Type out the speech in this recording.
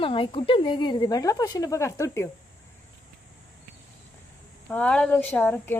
നായ്ക്കുട്ടി എന്തേ കരുതി വെള്ള പശുവിനെ ഇപ്പൊ കറുത്ത കുട്ടിയോ? ആളത് ഉഷാറൊക്കെ.